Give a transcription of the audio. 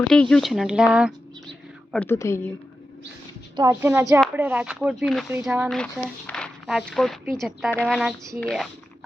તૂટી ગયું છે ને, એટલે આ અડધું થઈ ગયું. તો આજે ને આજે આપણે રાજકોટ બી નીકળી જવાનું છે, રાજકોટ બી જતા રહેવાના છીએ.